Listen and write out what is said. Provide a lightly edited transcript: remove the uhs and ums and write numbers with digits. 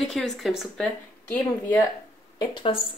Die Kürbiscremesuppe geben wir etwas